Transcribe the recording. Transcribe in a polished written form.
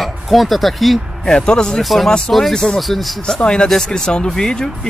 Conta tá aqui. É, todas as informações estão aí na descrição do vídeo.